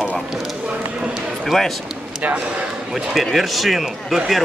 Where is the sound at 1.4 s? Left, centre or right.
Centre.